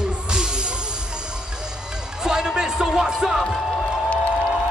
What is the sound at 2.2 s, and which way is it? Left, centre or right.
Music, centre.